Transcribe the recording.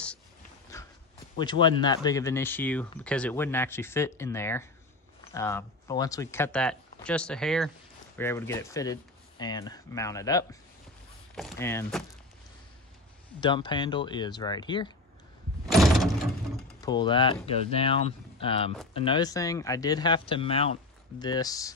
Which wasn't that big of an issue because it wouldn't actually fit in there. But once we cut that just a hair, we were able to get it fitted and mounted up. And dump handle is right here. Pull that, goes down. Another thing, I did have to mount this.